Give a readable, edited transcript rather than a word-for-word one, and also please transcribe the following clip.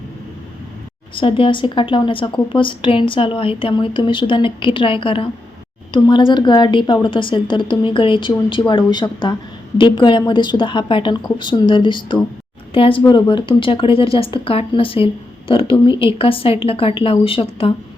सध्या असे काठ लावण्याचा खूपच ट्रेंड चालू आहे, त्यामुळे तुम्हीसुद्धा नक्की ट्राय करा. तुम्हाला जर गळा डीप आवडत असेल तर तुम्ही गळ्याची उंची वाढवू शकता. डीप गळ्यामध्ये सुद्धा हा पॅटर्न खूप सुंदर दिसतो. त्याचबरोबर तुमच्याकडे जर जास्त काठ नसेल तर तुम्ही एकाच साईडला काठ लावू शकता.